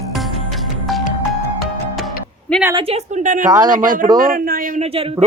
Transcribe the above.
నేను ఎలా చేసుకుంటాను? కాదమ్మా, ఇప్పుడు ఏమైనా జరిగితే.